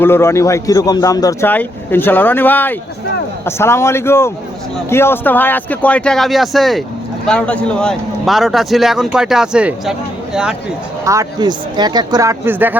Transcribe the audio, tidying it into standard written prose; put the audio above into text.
রনি ভাই কিরকম দাম দর চাই ইনশাল্লাহ। রনি ভাই আসসালামু আলাইকুম, কি অবস্থা ভাই? আজকে কয়টা গাবি আছে? 12টা ছিল ভাই। 12টা ছিল, এখন কয়টা আছে? 8 পিস। 8 পিস, এক এক করে 8 পিস দেখা।